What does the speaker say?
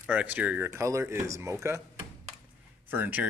Our exterior color is mocha. For interior